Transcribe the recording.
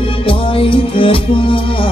ไว้เถิดว่า